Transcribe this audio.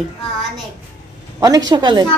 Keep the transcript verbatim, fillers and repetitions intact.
অনেক অনেক সকালে।